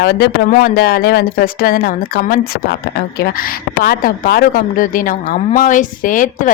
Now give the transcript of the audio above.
வந்து ப்ரொமோ வந்தாலே வந்து ஃபஸ்ட்டு வந்து நான் வந்து கமெண்ட்ஸ் பார்ப்பேன், ஓகேவா? பார்த்தா பாரு கமருதீன் அவங்க அம்மாவே சேர்த்து.